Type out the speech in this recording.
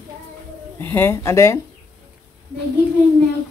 And then? They give me milk.